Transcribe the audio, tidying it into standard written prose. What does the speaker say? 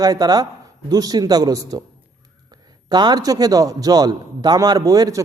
তারা দুশ্চিন্তাগ্রস্ত। কার চোখে জল? দামার বউয়ের চোখে।